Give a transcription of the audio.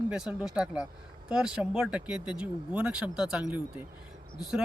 Basal dose टाकला तर 100% त्याची उगवण क्षमता चांगली होते. दुसरं.